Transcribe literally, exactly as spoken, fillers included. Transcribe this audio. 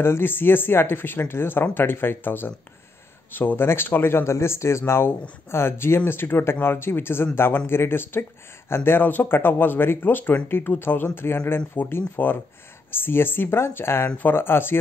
Similarly, C S C Artificial Intelligence around thirty-five thousand. So the next college on the list is now uh, G M Institute of Technology, which is in Davangere district, and there also cutoff was very close, twenty-two thousand three hundred fourteen for C S C branch, and for uh, C